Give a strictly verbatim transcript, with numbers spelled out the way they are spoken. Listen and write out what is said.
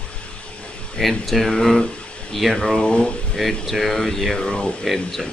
Enter, zero, enter, zero, enter.